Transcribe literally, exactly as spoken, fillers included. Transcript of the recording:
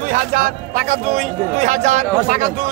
দুই হাজার টাকা দুই দুই হাজার টাকা দুই।